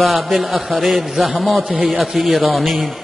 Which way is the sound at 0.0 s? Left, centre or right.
Centre.